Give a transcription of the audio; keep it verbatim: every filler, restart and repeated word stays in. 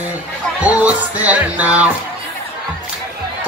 Posted now.